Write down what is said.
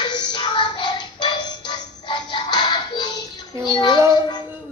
Wish you a Merry Christmas and a Happy New Year.